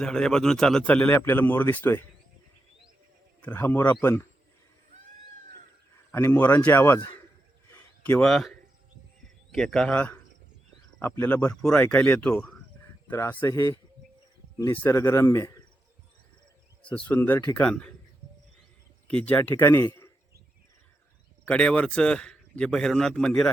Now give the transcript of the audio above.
झाडाच्या बाजूने चालत चाललेला आहे, आपल्याला मोर दिसतोय. तर हा मोर आपण आणि मोरांचे आवाज किंवा केका हा आपल्याला भरपूर ऐकायला येतो. तर असं हे निसर्गरम्य असं सुंदर ठिकाण की ज्या ठिकाणी कड्यावरचं जे भैरवनाथ मंदिर आहे.